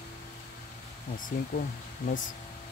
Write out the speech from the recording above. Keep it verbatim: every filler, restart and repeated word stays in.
A cinco meses.